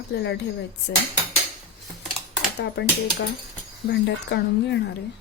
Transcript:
आपल्याला ठेवायचं आहे. आता आपण ते एका भांड्यात काढून घेणार आहे.